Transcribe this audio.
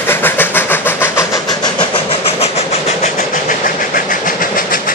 (no speech)